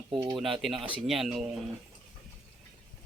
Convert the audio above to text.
Po natin ng asin yan nung.